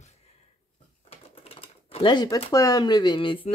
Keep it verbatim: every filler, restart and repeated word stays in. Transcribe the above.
Là, j'ai pas de problème à me lever, mais sinon...